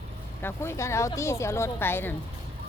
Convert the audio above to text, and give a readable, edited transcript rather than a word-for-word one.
ก็คุยกันเอาตี้สิเอารถไปนั่น